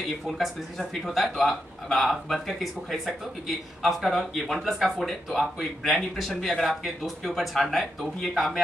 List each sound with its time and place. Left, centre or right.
0.4 s speech: centre